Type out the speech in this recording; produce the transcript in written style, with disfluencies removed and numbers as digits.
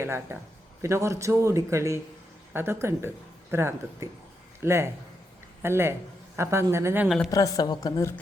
പിന്നെ കുറച്ച് ഓടിക്കളി അതൊക്കെ ഉണ്ട് ഭ്രാന്തത്തി അല്ലേ? അല്ലേ? അപ്പം അങ്ങനെ ഞങ്ങൾ പ്രസവമൊക്കെ നിർത്തി.